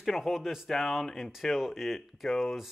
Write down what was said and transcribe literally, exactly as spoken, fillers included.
Just gonna hold this down until it goes.